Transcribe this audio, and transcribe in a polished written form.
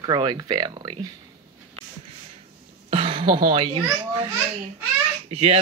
Growing family. Oh, you. Yeah.